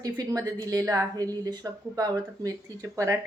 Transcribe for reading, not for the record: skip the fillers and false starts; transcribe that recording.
टिफिनमध्ये दिलेलं आहे. लिलेशला खूप आवडतात मेथीचे पराठे.